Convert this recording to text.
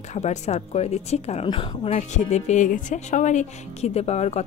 খাবার সার্ভ করে দিচ্ছি, কারণ ওনার খিদে পেয়ে গেছে, সবারই খিদে পাওয়ার কথা।